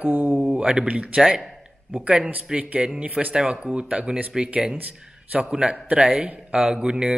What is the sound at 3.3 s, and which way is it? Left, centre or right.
Speech, centre.